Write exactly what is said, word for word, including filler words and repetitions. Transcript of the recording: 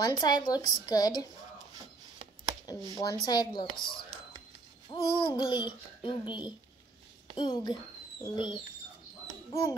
One side looks good, and one side looks oogly, oogly, oogly, oogly.